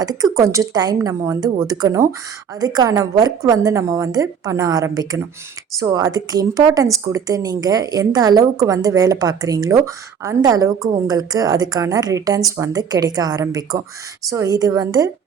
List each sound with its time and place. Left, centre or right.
0.0 s a woman's voice: centre